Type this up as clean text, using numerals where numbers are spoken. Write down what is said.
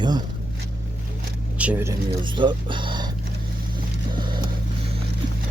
Çeviremiyoruz da.